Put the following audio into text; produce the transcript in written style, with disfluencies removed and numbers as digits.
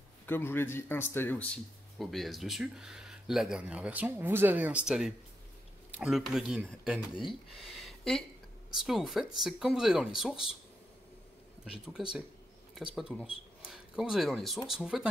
Comme je vous l'ai dit, installez aussi OBS dessus, la dernière version. Vous avez installé le plugin NDI, et ce que vous faites, c'est que quand vous allez dans les sources, j'ai tout cassé, casse pas tout l'ours. Quand vous allez dans les sources, vous faites un